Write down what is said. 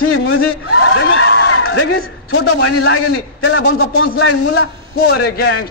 मुजी देखिस् छोटो भयो नि लाग्यो नि, त्यसलाई भन्छ पन्च लाइन मुला। को रे ग्याङ?